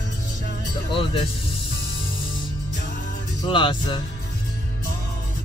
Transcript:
The oldest plaza.